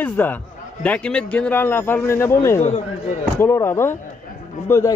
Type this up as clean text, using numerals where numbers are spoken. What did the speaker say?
Dokument генеральный оформление bo'lmaydi. Bo'laveradi. Bu.